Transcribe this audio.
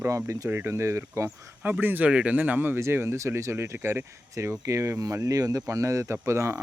அப்படின்னு சொல்லிட்டு வந்து இருக்கோம் அப்படின்னு சொல்லிட்டு வந்து நம்ம விஜய் வந்து சொல்லிட்டு இருக்காரு. சரி ஓகே, மல்லி வந்து பண்ணது தப்பு தான்.